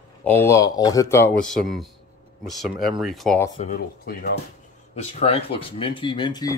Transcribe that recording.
I'll hit that with some emery cloth and it'll clean up. This crank looks minty, minty.